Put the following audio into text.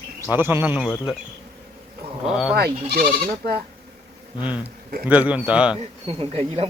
வர சொன்னா இன்னும் வரல. ஓப்பா, இங்கே வருதுனப்பா. ம், இந்த இடத்துக்கு வந்துட்டா. கையெல்லாம்.